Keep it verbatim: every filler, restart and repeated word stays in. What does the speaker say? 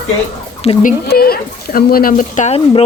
Nagbigti. Amo na mutan, bro.